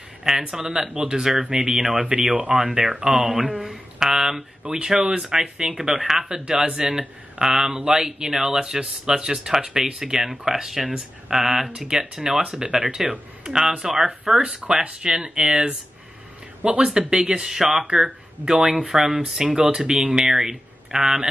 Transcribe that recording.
And some of them that will deserve maybe, you know, a video on their own. But we chose, I think, about half a dozen light, you know, let's just touch base again questions to get to know us a bit better too. So our first question is, what was the biggest shocker going from single to being married? And